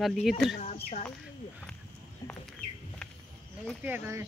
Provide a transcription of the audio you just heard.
इद्धर।